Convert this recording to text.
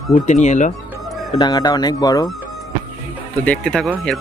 ঘুরতে নিয়ে এলো। তো ডাঙ্গাটা অনেক বড়, তো দেখতে থাকো।